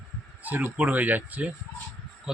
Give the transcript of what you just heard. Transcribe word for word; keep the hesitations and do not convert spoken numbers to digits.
সের উপর হয়ে যাচ্ছে।